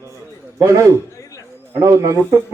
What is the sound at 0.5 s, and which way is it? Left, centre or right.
A man's voice, right.